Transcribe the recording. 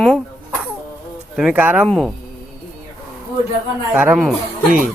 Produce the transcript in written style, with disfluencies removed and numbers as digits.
আম্মু, তুমি কার আম্মু? কার আম্মু? কি?